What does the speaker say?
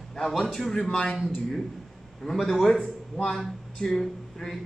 Now I want to remind you, remember the words? 1, 2, 3.